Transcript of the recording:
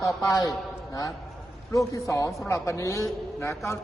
ต่อไปนะ ลูกที่สองสำหรับวันนี้นะก็